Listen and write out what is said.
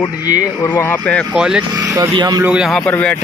ये और वहाँ पे है कॉलेज। तो अभी हम लोग यहाँ पर बैठे।